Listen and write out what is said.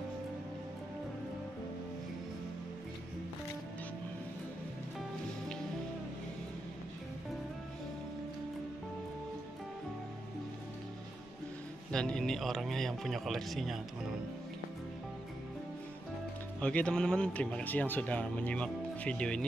Dan ini orangnya yang punya koleksinya, teman-teman. Oke teman-teman, terima kasih yang sudah menyimak video ini.